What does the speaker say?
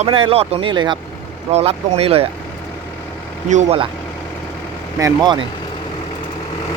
ไม่ได้ลอดตรงนี้เลยครับ เราลัดตรงนี้เลยอะ อยู่บ่ล่ะ แมนบ่นี่